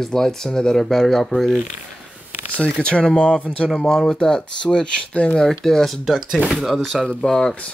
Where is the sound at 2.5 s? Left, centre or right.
Left.